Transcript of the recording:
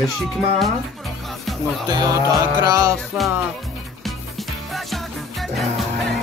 Šikmá. No ty jo, ta je krásná.